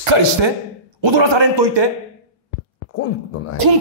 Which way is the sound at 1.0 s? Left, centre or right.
Right.